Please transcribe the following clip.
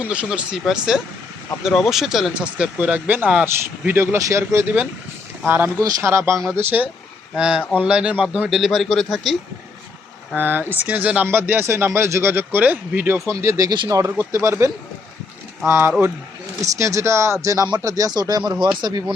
সুন্দর সুন্দর ছিপ আসছে। আপনারা অবশ্যই চ্যানেল সাবস্ক্রাইব করে রাখবেন আর ভিডিওগুলো শেয়ার করে দিবেন। আর আমি কিন্তু সারা বাংলাদেশে অনলাইনের মাধ্যমে ডেলিভারি করে থাকি। স্ক্রিনে যে নাম্বার দেওয়া আছে ওই নাম্বারে যোগাযোগ করে ভিডিও ফোন দিয়ে দেখে শুনে অর্ডার করতে পারবেন। আর ওই স্ক্রিনে যে নাম্বারটা দেওয়া আছে ওটাই আমার হোয়াটসঅ্যাপ, ইমো।